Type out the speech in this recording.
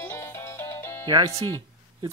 Yeah, I see. It's